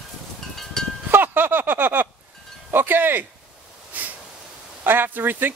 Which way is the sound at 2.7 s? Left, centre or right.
Right.